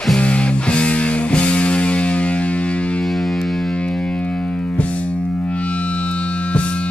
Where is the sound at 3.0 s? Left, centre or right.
Centre.